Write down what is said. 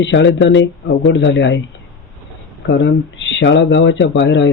शाळेत जाणे अवघड झाले आहे, कारण शाळा गावाच्या बाहेर आहे.